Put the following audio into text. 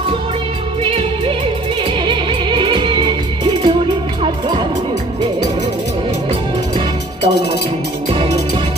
소리 위위위 계절이 다가는데 떠나가는.